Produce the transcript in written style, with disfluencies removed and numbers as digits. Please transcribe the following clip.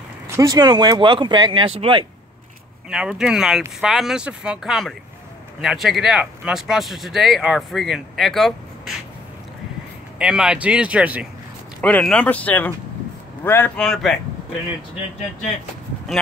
Who's gonna win? Welcome back, Nancy Blake. Now we're doing my 5 minutes of fun comedy. Now check it out. My sponsors today are freaking Echo and my Adidas jersey with a number 7 right up on the back.